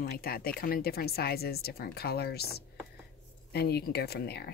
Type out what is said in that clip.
Like that. They come in different sizes, different colors, and you can go from there.